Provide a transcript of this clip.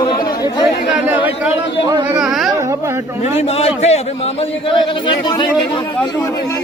ایہہ گل ہے بھئی، کاہدا ہیگا ہے؟ میری ماں ایتھے آ وی ماما دی گل۔